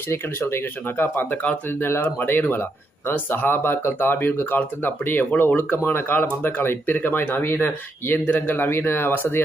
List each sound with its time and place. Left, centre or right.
0.1 s speech: left